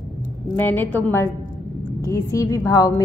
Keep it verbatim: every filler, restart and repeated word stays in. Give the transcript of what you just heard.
मैंने तो किसी भी भाव में।